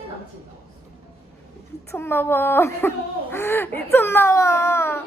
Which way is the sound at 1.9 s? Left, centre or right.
Centre.